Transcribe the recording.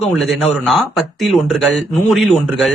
உள்ளது என்ன வரும்னா பத்தில் ஒன்றுகள், நூறில் ஒன்றுகள்.